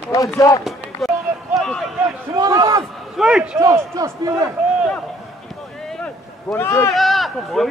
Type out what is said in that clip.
Come on, Jack. Come on, Switch! Josh, Josh, be aware. Go on, Jack.